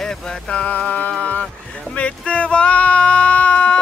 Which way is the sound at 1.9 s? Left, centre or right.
Left.